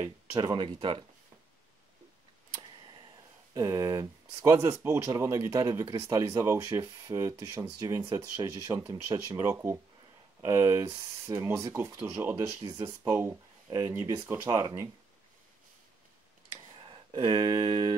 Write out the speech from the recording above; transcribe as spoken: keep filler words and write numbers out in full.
Czerwone Gitary. Skład zespołu Czerwone Gitary wykrystalizował się w tysiąc dziewięćset sześćdziesiątym trzecim roku z muzyków, którzy odeszli z zespołu Niebiesko-Czarni.